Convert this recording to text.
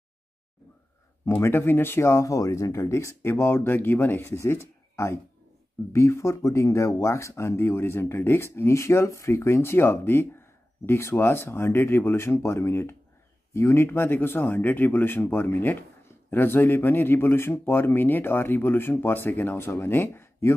Moment of inertia of a horizontal disc about the given axis is I. Before putting the wax on the horizontal disc, initial frequency of the disc was 100 revolution per minute. युनिटमा दिएको छ 100 revolution per minute र जहिले पनि revolution per minute or revolution per second आउँछ भने यो।